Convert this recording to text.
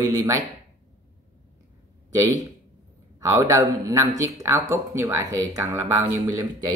mm chỉ. Hỏi đơn 5 chiếc áo cúc như vậy thì cần là bao nhiêu mm chỉ?